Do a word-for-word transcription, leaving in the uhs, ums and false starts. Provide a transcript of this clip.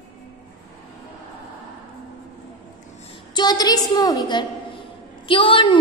ચોત્રીસમો વિકલ્પ, કયો?